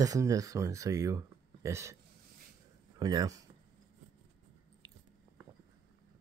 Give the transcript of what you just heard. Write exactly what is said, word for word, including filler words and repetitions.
That's the next one, so you, yes, for now.